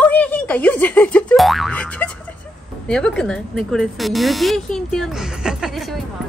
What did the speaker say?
芸品か言うじゃない。ちょっとやばくない？ね、これさ、湯芸品って言うんだ。本気でしょ今。